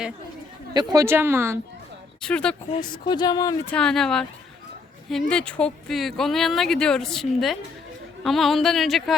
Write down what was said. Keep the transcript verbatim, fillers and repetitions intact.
Ve kocaman. Şurada koskocaman bir tane var. Hem de çok büyük. Onun yanına gidiyoruz şimdi. Ama ondan önce.